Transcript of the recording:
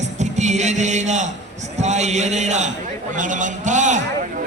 స్థితి ఏదైనా, స్థాయి ఏదైనా మనమంతా.